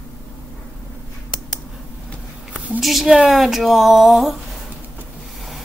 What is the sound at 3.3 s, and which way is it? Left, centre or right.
Speech, centre.